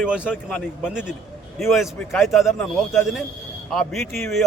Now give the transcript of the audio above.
ವಹಿಸೋಕ್ಕೆ ನಾನು ಈಗ ಬಂದಿದ್ದೀನಿ. DYSP ಕಾಯ್ತಾ ಇದ್ದಾರೆ, ನಾನು ಹೋಗ್ತಾ ಇದ್ದೀನಿ. ಆ BTV.